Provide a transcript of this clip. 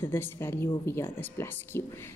this value over here, this plus q.